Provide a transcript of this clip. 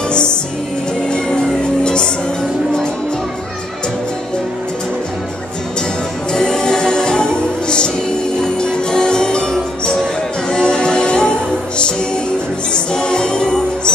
See you soon. There she goes, there she stays.